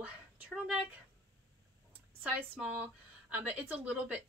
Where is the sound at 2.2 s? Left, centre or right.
Right.